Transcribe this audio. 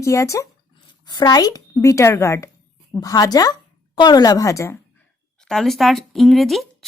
কি আছে? Fried bitter gourd, ভাজা করলা ভাজা। তাহলে তার ইংরেজি।